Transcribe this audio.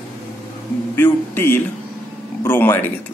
ब्युटील bromide घेतला.